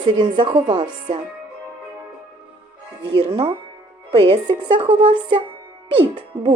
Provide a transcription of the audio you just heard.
Це він заховався? Вірно, песик заховався під.